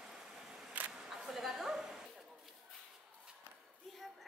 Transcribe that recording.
आपको लगा दो। They have.